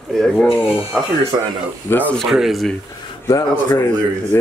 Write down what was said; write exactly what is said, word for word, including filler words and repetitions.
Yeah, Whoa. I figured something out. This is funny. Crazy. That, that was, was crazy. Hilarious.